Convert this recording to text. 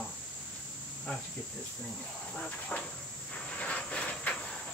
I have to get this thing up.